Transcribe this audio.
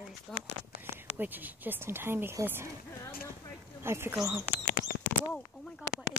Very slow, which is just in time because I have to go home. Whoa, oh my god, what is